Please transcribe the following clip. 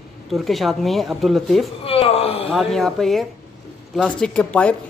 Turkish आदमी है अब्दुल लतीफ़। आप यहाँ पे ये प्लास्टिक के पाइप।